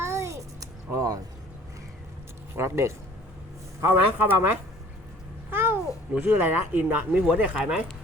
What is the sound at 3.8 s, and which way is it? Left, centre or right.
Speech, right.